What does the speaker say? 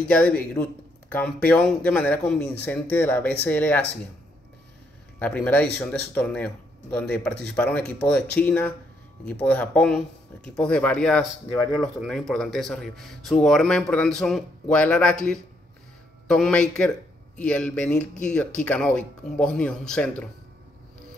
De Beirut, campeón de manera convincente de la BCL Asia, la primera edición de su torneo, donde participaron equipos de China, equipos de Japón, equipos de varios de los torneos importantes de esa región. Sus jugadores más importantes son Wael Arakji, Tom Maker y el Benil Kikanovic, un bosnio, un centro.